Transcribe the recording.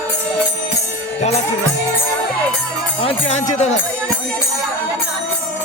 আনছি আনছি দাদা।